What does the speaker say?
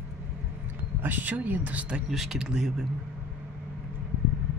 А що є достатньо шкідливим.